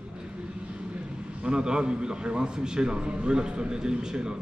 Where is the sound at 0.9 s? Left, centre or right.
Right.